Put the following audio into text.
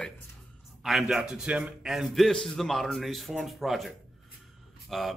I'm Dr. Tim, and this is the Modernese Forms Project.